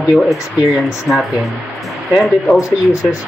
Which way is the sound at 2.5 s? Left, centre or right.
Left.